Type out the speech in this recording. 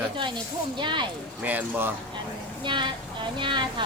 จ้อยนี่ภูมิยาย แม่นบ่ อันย่าเฒ่า